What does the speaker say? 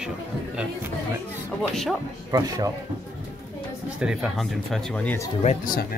Shop. A what shop? Brush shop. Stood here for 131 years. If you read the something.